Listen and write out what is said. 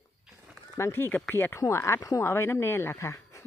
บางทีก็เพียดฮั้วอัดฮั้วไว้นำแน่ล่ะค่ะ